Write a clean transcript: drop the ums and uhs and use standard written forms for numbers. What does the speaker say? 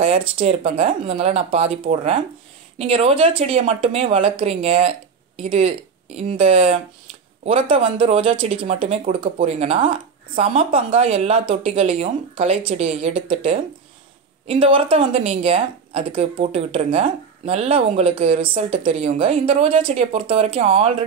தயாரிச்சுட்டே இருப்பேங்க. அதனால் நான் பாதி போடுறேன். நீங்கள் ரோஜா செடியை மட்டுமே வளர்க்குறீங்க, இந்த உரத்தை வந்து ரோஜா செடிக்கு மட்டுமே கொடுக்க போகிறீங்கன்னா சம பங்காக எல்லா தொட்டிகளையும் களை செடியை எடுத்துட்டு இந்த உரத்தை வந்து நீங்கள் அதுக்கு போட்டு விட்டுருங்க. நல்லா உங்களுக்கு ரிசல்ட்டு தெரியுங்க. இந்த ரோஜா செடியை பொறுத்த வரைக்கும் ஆல்ரெடி